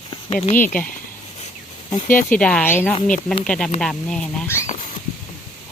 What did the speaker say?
แบบนี้กะ มันเสียสิดายเนาะเม็ดมันก็ดำๆแน่นะ